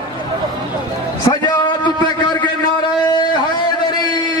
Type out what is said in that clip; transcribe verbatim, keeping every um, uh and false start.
सजा हाथ उत्ते करके नारे हैदरी।